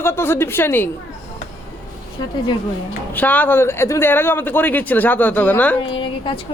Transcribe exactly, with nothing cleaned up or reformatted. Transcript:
কত deep shining? সাত হাজার করে। সাত হাজার। তুমি তো এর আগে আমাদের করে গেছিলে সাত হাজার টাকা, না? এর আগে কাজ।